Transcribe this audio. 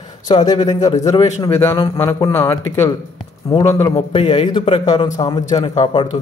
So అదేవిధంగా reservation విధానం మనకున్న ఆర్టికల్ 335 ప్రకారం సామర్థ్యాన్ని కాపాడుతుంది.